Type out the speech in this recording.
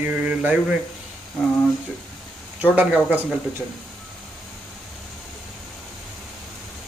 లైవ్ని చూడడానికి అవకాశం కల్పించండి.